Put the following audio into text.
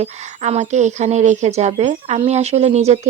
আমাকে এখানে রেখে যাবে। আমি আসলে নিজের থেকে।